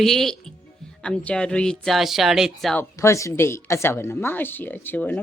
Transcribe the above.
रुही, आमच्या रुहीचा शाळेचा first day असा ना मा अशी अशी.